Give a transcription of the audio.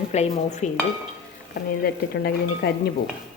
Flame off ചെയ്തു, കാരണം ഇത് ഇട്ടിട്ടുണ്ടെങ്കിൽ ഇനി കരിഞ്ഞു പോകും.